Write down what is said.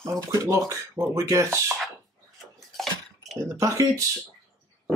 Have a quick look what we get in the packet.